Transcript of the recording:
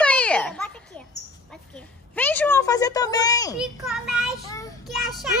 Aí. Bota aqui. Bota aqui. Vem, João, fazer também. Picolés que a